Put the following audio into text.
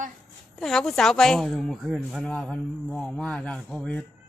โทรหาผู้สาวไป โอ้อยู่เมื่อคืนเพิ่นว่าเพิ่นมองมาจากโควิด